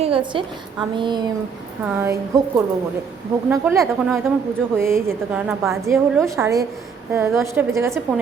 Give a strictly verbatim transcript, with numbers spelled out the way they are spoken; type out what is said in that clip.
গেছে আমি ভোগ করবো বলে। ভোগ না করলে এতক্ষণে হয়তো আমার পুজো হয়েই যেত, কেননা বাজে হলো সাড়ে দশটা বেজে গেছে, পৌনে।